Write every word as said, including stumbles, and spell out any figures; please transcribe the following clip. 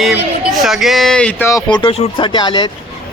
सगळे इथं फोटोशूटसाठी आलेत.